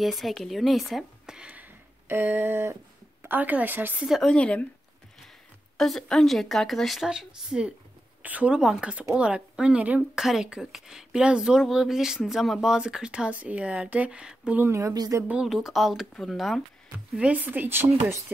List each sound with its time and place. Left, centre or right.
0.0 s speech: centre
1.5 s speech: right
4.2 s speech: centre
5.8 s speech: centre
7.1 s speech: centre
8.2 s speech: right
10.1 s speech: centre
14.6 s speech: right
15.0 s speech: right
15.4 s speech: centre
17.2 s speech: right